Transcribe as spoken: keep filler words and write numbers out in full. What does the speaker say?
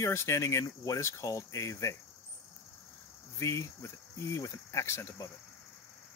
We are standing in what is called a Vé. V with an E with an accent above it.